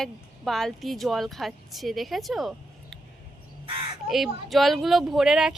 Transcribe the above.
এক বালতি জল খাচ্ছে, দেখেছো? এই জলগুলো ভরে রাখি।